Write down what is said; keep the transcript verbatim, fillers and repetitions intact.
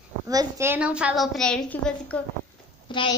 Você não falou pra ele que você pra